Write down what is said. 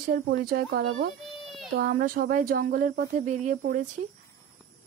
পরিচয় করাবো। তো আমরা সবাই জঙ্গলের পথে বেরিয়ে পড়েছি।